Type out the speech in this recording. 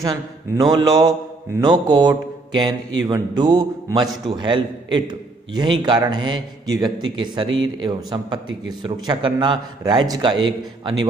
No law, no court can even do much to help it. यही कारण है कि व्यक्ति के शरीर एवं संपत्ति की सुरक्षा करना राज्य का एक अनिवार्य।